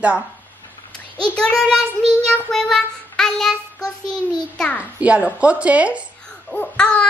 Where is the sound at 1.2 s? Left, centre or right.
Centre.